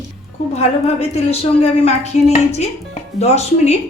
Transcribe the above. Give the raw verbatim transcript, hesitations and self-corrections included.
খুব ভালোভাবে তেলের সঙ্গে আমি মাখিয়ে নিয়েছি। দশ মিনিট।